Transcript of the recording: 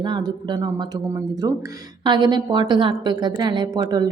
ಅದು ಕೂಡ ಅಮ್ಮ ತೊಗೊಂಬಂದಿದ್ರು. ಹಾಗೆಯೇ ಪಾಟಿಗೆ ಹಾಕಬೇಕಾದ್ರೆ ಹಳೆ ಪಾಟಲ್ಲಿ.